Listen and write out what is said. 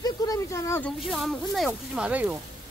600g이잖아. 좀 하면 혼나요. 주지 말아요.